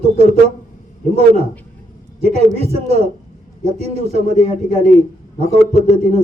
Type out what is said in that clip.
करतो. किंबहुना जे काही 20 संघ या 3 दिवसामध्ये या ठिकाणी नॉकआउट पद्धतीनं.